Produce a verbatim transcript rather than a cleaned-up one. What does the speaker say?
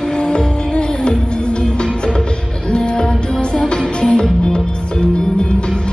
And there are doors that we can't walk through.